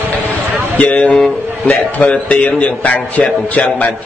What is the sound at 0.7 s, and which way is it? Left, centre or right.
Mantra, left.